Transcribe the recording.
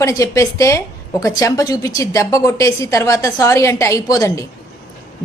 అని చెప్పేస్తే ఒక చెంప చూపించి దెబ్బ కొట్టేసి తర్వాత సారీ అంటే అయిపోదండి.